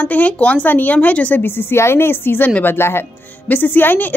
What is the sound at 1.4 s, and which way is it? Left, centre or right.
Speech, left.